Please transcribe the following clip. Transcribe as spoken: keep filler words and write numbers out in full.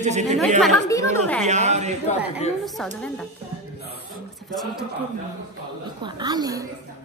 E noi il bambino dov'è? Dov'è? Eh, non lo so, dove è andato? Sta facendo troppo rumore. Di qua. Ale!